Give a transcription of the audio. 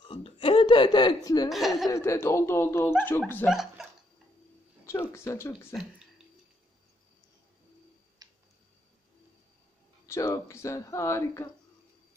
Evet. Oldu. Çok güzel. Çok güzel, çok güzel. Çok güzel, harika.